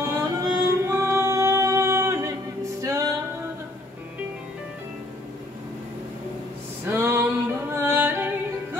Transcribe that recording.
On a morning star, somebody.